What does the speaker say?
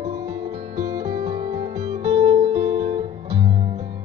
(no speech)